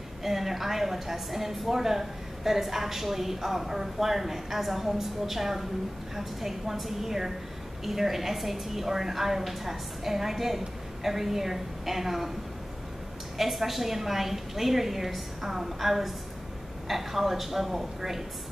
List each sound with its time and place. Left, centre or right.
0.2 s a woman's voice: centre
13.4 s a woman's voice: centre